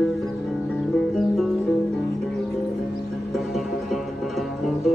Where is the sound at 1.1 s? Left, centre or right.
Centre.